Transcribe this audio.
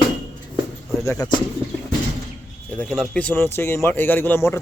আমি দেখাচ্ছি, এই দেখেন। আর পিছনে হচ্ছে এই গাড়িগুলো মোটর।